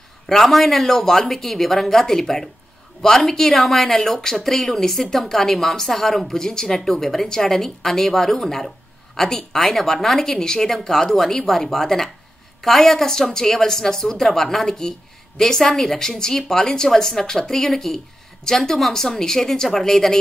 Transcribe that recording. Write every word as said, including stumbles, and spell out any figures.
రామాయణంలో వాల్మీకి వివరంగా తెలిపాడు. వాల్మీకి రామాయణంలో క్షత్రియులు నిషిద్ధం కాని మాంసాహారం భుజించినట్టు వివరించాడని అనేవారు ఉన్నారు. అది ఆయన వర్ణానికి నిషేధం కాదు అని వారి వాదన. కాయాకష్టం చేయవలసిన శూద్ర వర్ణానికి, దేశాన్ని రక్షించి పాలించవలసిన క్షత్రియునికి జంతు మాంసం నిషేధించబడలేదనే.